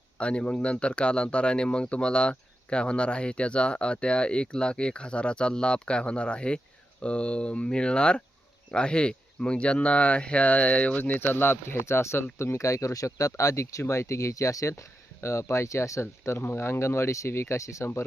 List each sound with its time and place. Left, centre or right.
0.2 s speech: left